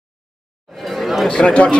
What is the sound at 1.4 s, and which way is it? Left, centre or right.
Speech, left.